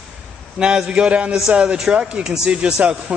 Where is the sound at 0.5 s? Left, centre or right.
Centre.